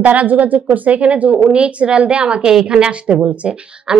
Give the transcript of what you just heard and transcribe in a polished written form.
দ্বারা যোগাযোগ করছে এখানে, যে উনি সিরিয়াল দিয়ে আমাকে এখানে আসতে বলছে। আমি।